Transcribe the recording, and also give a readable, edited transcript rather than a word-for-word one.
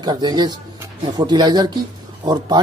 कर देंगे फर्टिलाइजर की और पानी।